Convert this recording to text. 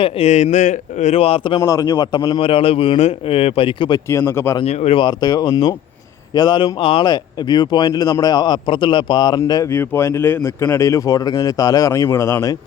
ഇന്ന് ഒരു വാർത്ത നമ്മൾ അറിഞ്ഞു, വട്ടമലം ഒരാൾ വീണ് പരിക്ക് പറ്റിയെന്നൊക്കെ പറഞ്ഞ് ഒരു വാർത്ത വന്നു. ഏതായാലും ആളെ വ്യൂ പോയിന്റിൽ, നമ്മുടെ അപ്പുറത്തുള്ള പാറിന്റെ വ്യൂ പോയിന്റിൽ നിൽക്കുന്ന ഇടയിൽ ഫോട്ടോ എടുക്കുന്നതിൽ തല കറങ്ങി വീണതാണ്.